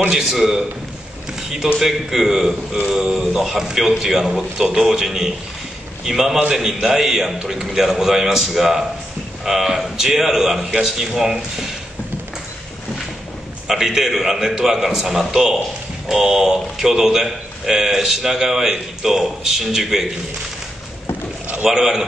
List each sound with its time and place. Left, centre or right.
0.1 s a man's voice: centre
1.8 s a man's voice: centre
13.7 s a man's voice: centre
21.6 s a man's voice: centre